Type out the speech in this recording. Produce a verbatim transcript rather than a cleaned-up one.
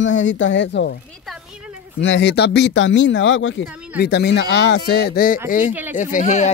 Necesitas eso. Vitamina necesitas. Necesitas vitamina, va, cualquier. Vitamina, vitamina A, C, D, E, F, G,